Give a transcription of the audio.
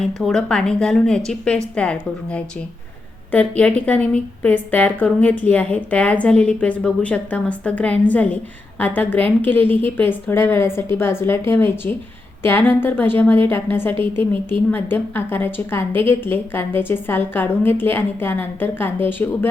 थोडं पाणी घालून याची पेस्ट तयार करून घ्यायची. तर या ठिकाणी मी पेस्ट तयार करून घेतली आहे. तयार झालेली पेस्ट बघू शकता, मस्त ग्राइंड झाली. आता ग्राइंड केलेली ही पेस्ट थोड्या वेळासाठी बाजूला ठेवायची. त्यानंतर भज्यामध्ये टाकण्यासाठी इथे मी 3 मध्यम आकाराचे कांदे घेतले. कांद्याचे साल काढून घेतले आणि त्यानंतर कांदे असे उभ्या